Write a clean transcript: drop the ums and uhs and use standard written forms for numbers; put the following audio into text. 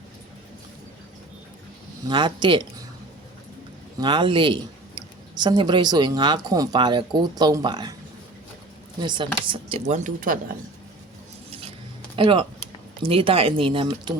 5 1 5 4စနစ် break ဆိုရင်5ခွန်ပါတယ်9 3ပါတယ်27 1 2ထွက်တာ။အဲ့တော့နေတိုင်းအနေနဲ့သူ။